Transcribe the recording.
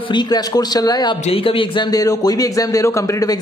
Free crash course चल रहा है। आप जेई का भी एग्जाम दे रहे हो, कोई भी एग्जाम दे रहे हो, कॉम्पिटिटिव।